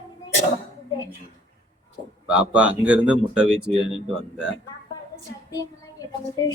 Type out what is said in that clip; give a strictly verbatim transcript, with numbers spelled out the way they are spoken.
பாப்பா அங்கிருந்து முட்டை வீச்சு வேணும்ட்டு வந்த. சத்தியமெல்லாம் கேட்ட.